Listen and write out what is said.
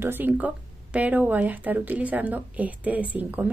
5, pero voy a estar utilizando este de 5